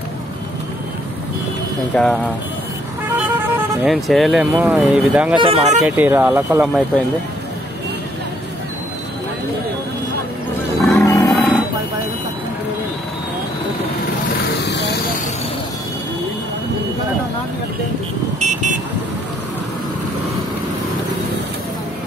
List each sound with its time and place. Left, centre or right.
1.9 s speech: centre
3.2 s speech: centre
5.4 s speech: right
5.9 s speech: centre
10.8 s music: centre
11.1 s music: centre
18.4 s vehicle: right